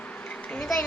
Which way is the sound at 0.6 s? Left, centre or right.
Centre.